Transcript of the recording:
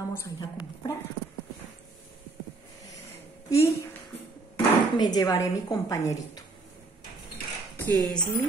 Vamos a ir a comprar. Y me llevaré mi compañerito, que es mi